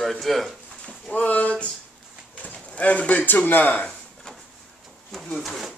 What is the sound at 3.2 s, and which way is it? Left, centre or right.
Speech, left.